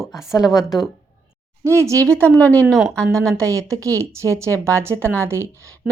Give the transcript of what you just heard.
అస్సలు వద్దు. నీ జీవితంలో నిన్ను అందనంత ఎత్తుకి చేర్చే బాధ్యత నాది.